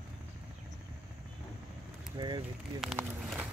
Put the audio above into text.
ব্যাগের ভিতরে।